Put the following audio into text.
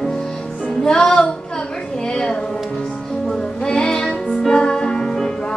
Snow-covered hills will a landslide.